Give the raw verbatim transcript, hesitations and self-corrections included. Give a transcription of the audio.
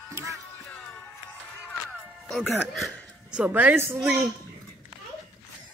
Okay, so basically,